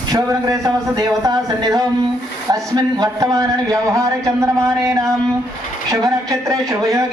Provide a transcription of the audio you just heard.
శోభనగ్రే సమస్త దేవతా సన్నిధం అస్మిన్ వర్తమాన వ్యవహార చంద్రమానేనాం శుభనక్షత్రే శుభయోగే.